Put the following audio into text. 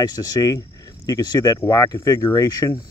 Nice to see. You can see that Y configuration.